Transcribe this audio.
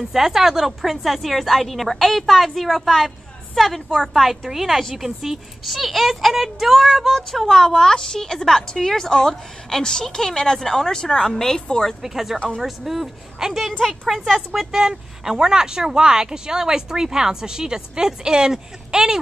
Princess. Our little princess here is ID number A5057453, and as you can see, she is an adorable Chihuahua. She is about 2 years old, and she came in as an owner's turner on May 4th because her owners moved and didn't take Princess with them, and we're not sure why, because she only weighs 3 pounds, so she just fits in anywhere.